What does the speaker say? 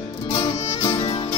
(no speech)